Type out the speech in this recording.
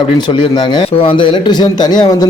அப்படின்னு சொல்லியிருந்தாங்க. ஸோ அந்த எலக்ட்ரிஷியன் தனியாக வந்து